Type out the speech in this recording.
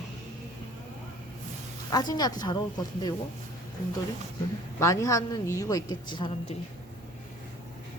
아진이한테 잘 어울릴 것 같은데 이거? 곰돌이? 많이 하는 이유가 있겠지 사람들이.